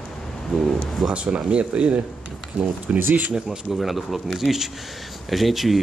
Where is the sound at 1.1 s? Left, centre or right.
Right.